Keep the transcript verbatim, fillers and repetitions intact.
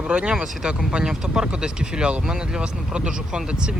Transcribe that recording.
Доброго дня, вас вітає компанія «Автопарк», Одеський філіал. У мене для вас на продажу Honda Civic.